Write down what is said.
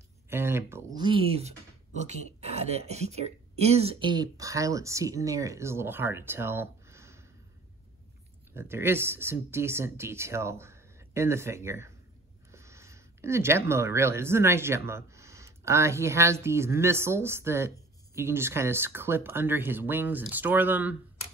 And I believe, looking at it, I think there is a pilot seat in there. It is a little hard to tell. But there is some decent detail in the figure. In the jet mode, really. This is a nice jet mode. He has these missiles that you can just kind of clip under his wings and store them.